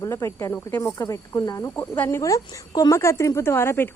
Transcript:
పెట్టాను, ఒకటే మొక్క పెట్టుకున్నాను. ఇవన్నీ కూడా కొమ్మ కత్తిరింపు ద్వారా.